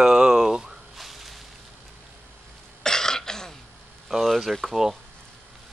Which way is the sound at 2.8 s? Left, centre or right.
Centre.